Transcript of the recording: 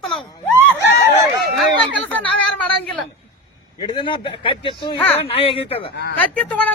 ನಾವು ಅಂತ ಕೆಲಸ ನಾವ್ ಯಾರು ಮಾಡಂಗಿಲ್ಲ. ಹಿಡ್ದನ ಕತ್ತಿತ್ತು, ಈಗ ನಾಯಿ ಆಗೈತದ. ಕತ್ತಿ ತಗೊಂಡ.